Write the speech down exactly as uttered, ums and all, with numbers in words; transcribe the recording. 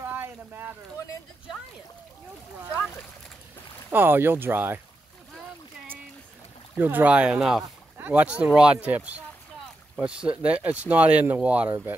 Dry in a matter. Going into Giant. You'll dry. Shopping. Oh, you'll dry. Come, James. You'll dry enough. Watch the rod tips. Watch the, it's not in the water, but.